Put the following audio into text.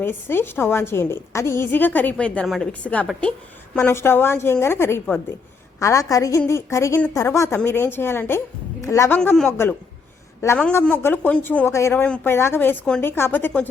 వేసి stove on చేయండి. అది ఈజీగా కరిగిపోయింది అనమాట విక్స్ కాబట్టి మనం స్టవ్ ఆన్ చేయగానే కరిగిపోద్ది. అలా కరిగిన తర్వాత మీరు ఏం చేయాలంటే లవంగం మొగ్గలు కొంచెం ఒక 20-30 దాకా వేసుకోండి. కాకపోతే కొంచెం.